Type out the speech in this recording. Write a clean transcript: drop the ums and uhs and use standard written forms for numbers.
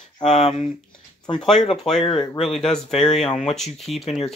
From player to player, it really does vary on what you keep in your